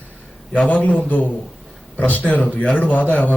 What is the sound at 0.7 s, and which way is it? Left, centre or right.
A man's voice, left.